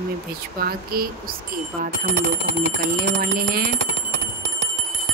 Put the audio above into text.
में भिजवा के उसके बाद हम लोग अब निकलने वाले हैं।